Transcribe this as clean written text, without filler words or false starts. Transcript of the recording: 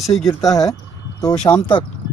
से ही गिरता है तो शाम तक।